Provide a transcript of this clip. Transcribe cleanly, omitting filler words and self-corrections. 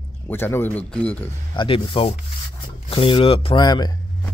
Which I know it look good because I did before. Clean it up, prime it.